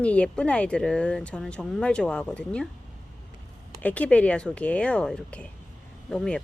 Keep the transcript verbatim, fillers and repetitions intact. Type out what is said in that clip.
예쁜 아이들은 저는 정말 좋아하거든요. 에키베리아 속이에요. 이렇게 너무 예뻐.